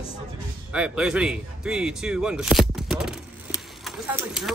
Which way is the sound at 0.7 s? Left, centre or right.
Centre.